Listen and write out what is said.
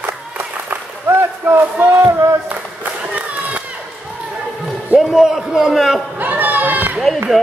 Let's go, Forest! One more, come on now. There you go.